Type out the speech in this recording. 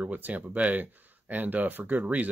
With Tampa Bay, and for good reason.